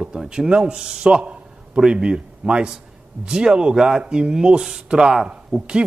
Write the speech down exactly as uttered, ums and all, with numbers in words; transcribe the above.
Importante não só proibir, mas dialogar e mostrar o que